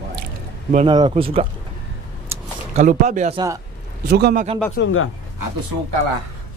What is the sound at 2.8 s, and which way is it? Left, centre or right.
A man's voice, right.